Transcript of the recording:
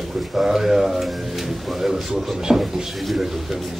Quest'area e qual è la sua connessione possibile col termine.